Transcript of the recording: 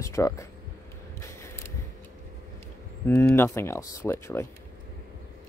Truck. Nothing else, literally.